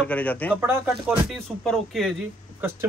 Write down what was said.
करे जाते हैं। कपड़ा cut quality super okay है जी। कस्टमर।